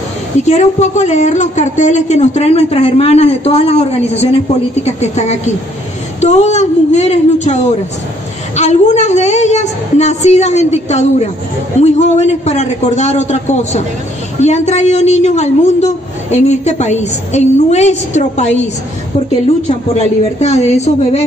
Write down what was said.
Y quiero un poco leer los carteles que nos traen nuestras hermanas de todas las organizaciones políticas que están aquí. Todas mujeres luchadoras, algunas de ellas nacidas en dictadura, muy jóvenes para recordar otra cosa, y han traído niños al mundo en este país, en nuestro país, porque luchan por la libertad de esos bebés.